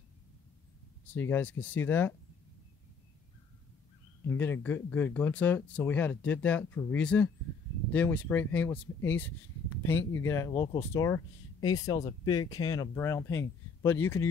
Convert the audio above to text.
So you guys can see that and get a good glimpse of it. So we had to dip that for a reason. Then we spray paint with some Ace paint you get at a local store. Ace sells a big can of brown paint, but you could